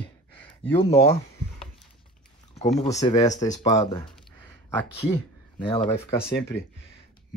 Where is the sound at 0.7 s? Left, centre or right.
Centre.